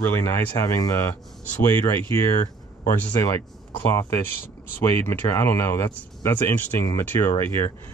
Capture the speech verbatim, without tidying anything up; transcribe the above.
Really nice having the suede right here, or I should say like clothish suede material. I don't know, that's that's an interesting material right here.